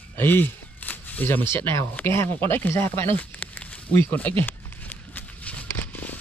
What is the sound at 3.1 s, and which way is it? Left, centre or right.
Speech, left.